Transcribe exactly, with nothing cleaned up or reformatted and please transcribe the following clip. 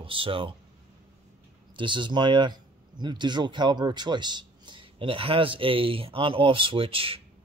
So this is my uh, new digital caliper of choice. And it has a on-off switch.